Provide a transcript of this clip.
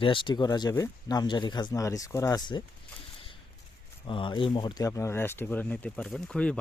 Registry করা যাবে, নামজারি খাজনা খারিজ করা আছে। এই মুহূর্তে আপনারা রেজিস্ট্রি করে নিতে পারবেন। খুবই।